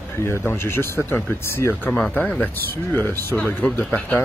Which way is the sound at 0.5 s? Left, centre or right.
Left.